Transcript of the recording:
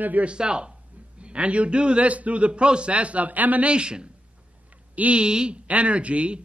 Of yourself. And you do this through the process of emanation. E, energy,